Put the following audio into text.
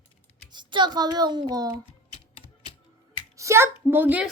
진짜 가벼운 거. 씨앗 먹일.